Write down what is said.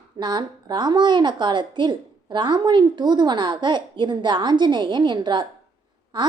நான் இராமாயண காலத்தில் ராமனின் தூதுவனாக இருந்த ஆஞ்சநேயன் என்றார்.